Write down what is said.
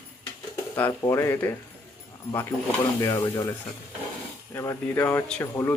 তারপরে এতে বাকি উপকরণ দেওয়া হবে জলের সাথে। এবার দিয়ে দেওয়া হচ্ছে হলুদ।